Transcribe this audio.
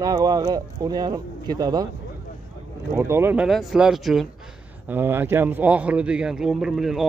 Ag'vag'i 10,5 ketadi. O'rtoqlar, mana sizlar uchun akamiz oxiri degan 11 million.